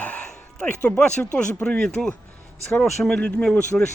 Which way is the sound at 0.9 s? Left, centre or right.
Centre.